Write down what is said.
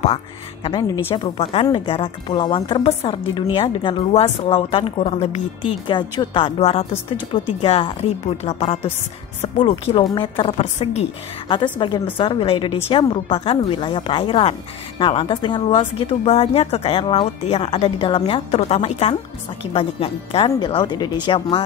Karena Indonesia merupakan negara kepulauan terbesar di dunia dengan luas lautan kurang lebih 3.273.810 km persegi, atau sebagian besar wilayah Indonesia merupakan wilayah perairan. Nah, lantas dengan luas segitu banyak kekayaan laut yang ada di dalamnya, terutama ikan. Saking banyaknya ikan di laut Indonesia,